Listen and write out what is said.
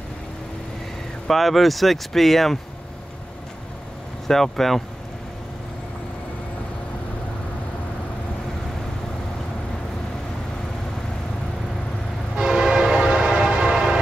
5:06 p.m. Southbound.